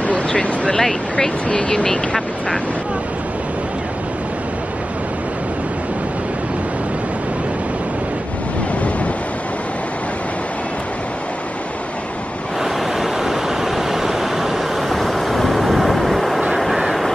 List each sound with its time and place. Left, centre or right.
0.0 s a sound: left
1.1 s speech: left
13.0 s vehicle: centre